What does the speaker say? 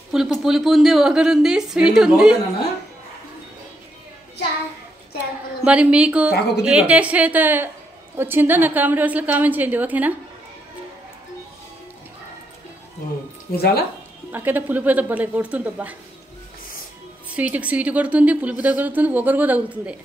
పులుపు పులుపు ఉంది, ఒగరుంది, స్వీట్ ఉంది. మరి మీకు ఏ టేస్ట్ అయితే వచ్చిందో నాకు కామెంట్ బాక్స్లో కామెంట్ చేయండి, ఓకేనా? నాకైతే పులుపు అయితే భలే కొడుతుందబ్బా. స్వీట్కి స్వీట్ కొడుతుంది, పులుపు తగులుతుంది, ఒగరు కూడా తగులుతుంది.